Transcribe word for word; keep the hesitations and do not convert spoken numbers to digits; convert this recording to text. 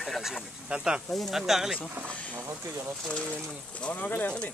Tanta. Tanta, hágale. No, porque yo no estoy en... No, no, hágale, hágale.